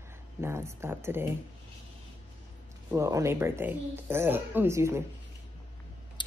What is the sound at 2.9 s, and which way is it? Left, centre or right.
Speech, centre.